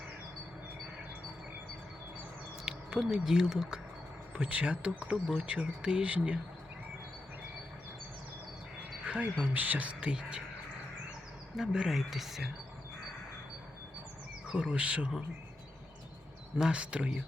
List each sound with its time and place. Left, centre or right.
2.6 s speech: centre
9.1 s a sound: right
9.4 s speech: right
11.5 s speech: centre
14.4 s speech: centre
16.6 s speech: centre